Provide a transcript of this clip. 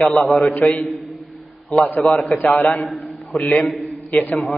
የአላህ ባሮች ሆይ፣ አላህ ተባረከ ወተዓላን ሁሌም የትም።